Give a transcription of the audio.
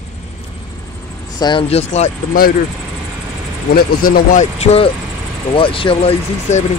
Sound just like the motor when it was in the white truck, the white Chevrolet Z70.